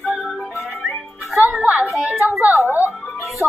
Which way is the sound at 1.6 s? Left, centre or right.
Right.